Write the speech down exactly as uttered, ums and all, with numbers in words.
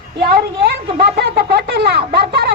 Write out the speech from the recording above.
ಅವ್ರಿಗೆ ಏನ್ ಭದ್ರತೆ ಕೊಟ್ಟಿಲ್ಲ. ಬರ್ತಾರ.